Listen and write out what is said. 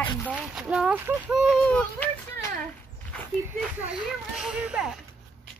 No. Well, we're just gonna keep this right here. We're gonna go get her back.